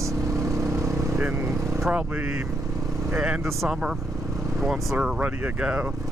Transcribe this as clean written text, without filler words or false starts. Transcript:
In probably end of summer, once they're ready to go.